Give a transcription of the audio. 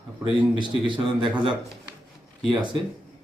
তারপরে ইনভেস্টিগেশনে দেখা যাক কি আছে।